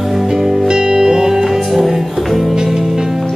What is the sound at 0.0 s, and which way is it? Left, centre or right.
Music, centre.